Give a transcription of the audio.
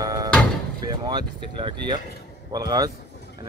بيع مواد استهلاكية والغاز.